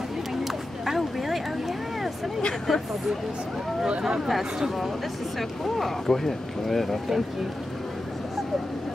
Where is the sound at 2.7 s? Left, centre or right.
Centre.